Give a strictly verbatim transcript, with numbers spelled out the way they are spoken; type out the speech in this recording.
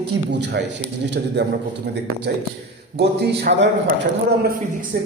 কি বোঝায় সেই জিনিসটা যদি আমরা প্রথমে দেখতে চাই, গতি সাধারণ ভাষা, ধরো আমরা ফিজিক্সে।